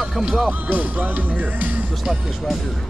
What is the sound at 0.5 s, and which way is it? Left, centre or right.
Speech, right.